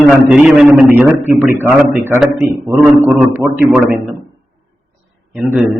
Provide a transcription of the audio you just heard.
நான் தெரிய வேண்டும் என்று எதற்கு இப்படி காலத்தை கடத்தி ஒருவருக்கொருவர் போட்டி போட வேண்டும் என்று.